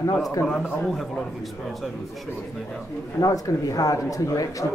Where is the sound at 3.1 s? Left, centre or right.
Left.